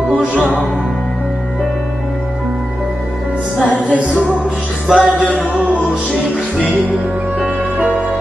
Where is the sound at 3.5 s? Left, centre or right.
Left.